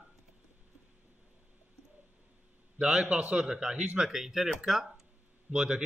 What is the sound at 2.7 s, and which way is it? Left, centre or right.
A man's voice, right.